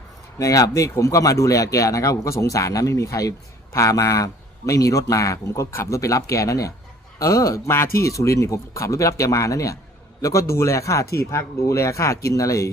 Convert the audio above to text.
นะครับ นี่ผมก็มาดูแลแกนะครับ ผมก็สงสารนะไม่มีใครพามาไม่มีรถมา ผมก็ขับรถไปรับแกนะเนี่ย เออ มาที่สุรินทร์นี่ผมขับรถไปรับแกมานะเนี่ย แล้วก็ดูแลค่าที่พักดูแลค่ากินอะไร